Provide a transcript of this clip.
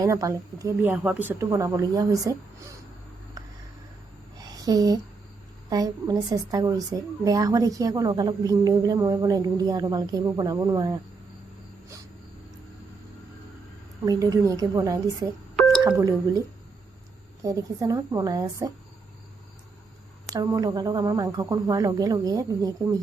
নাপালে। এতিয়া বিয়া হোৱাৰ পিছতো বনাবলগীয়া হৈছে। সেয়ে তাই মানে চেষ্টা কৰিছে। বেয়া হোৱা দেখি আকৌ লগালগ ভিনদেউ বোলে মই বনাই দিওঁ দিয়া, তোমালোকে এইবোৰ বনাব নোৱাৰা। ভিনদেউ ধুনীয়াকৈ বনাই দিছে খাবলৈ বুলি। সেয়া দেখিছে নহয়, বনাই আছে। আৰু মই লগালগ আমাৰ মাংসকণ হোৱাৰ লগে লগে ধুনীয়াকৈ মিহি।